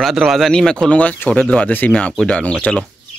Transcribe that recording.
बड़ा दरवाज़ा नहीं मैं खोलूँगा, छोटे दरवाजे से ही मैं आपको डालूँगा। चलो।